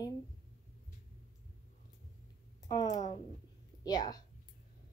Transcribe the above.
Yeah.